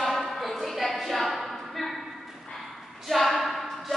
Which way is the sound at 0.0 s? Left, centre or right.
Centre.